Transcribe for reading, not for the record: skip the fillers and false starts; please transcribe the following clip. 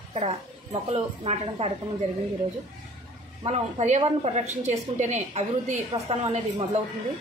ఇక్కడ మొక్కలు నాటడం కార్యక్రమం జరిగింది. ఈరోజు మనం పర్యావరణ పరిరక్షణ చేసుకుంటేనే అభివృద్ధి ప్రస్థానం అనేది మొదలవుతుంది.